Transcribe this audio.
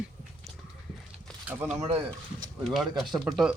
അപ്പോൾ നമ്മുടെ ഒരുപാട് കഷ്ടപ്പെട്ട